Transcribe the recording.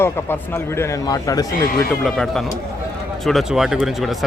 ఒక personal video నేను మాట్లాడేసి మీకు యూట్యూబ్లో పెడతాను, చూడొచ్చు వాటి గురించి కూడా.